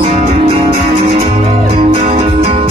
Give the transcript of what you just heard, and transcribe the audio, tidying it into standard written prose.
(no speech)